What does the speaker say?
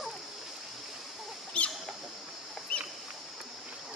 (no speech)